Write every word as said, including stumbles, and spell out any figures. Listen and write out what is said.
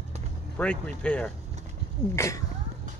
Brake repair.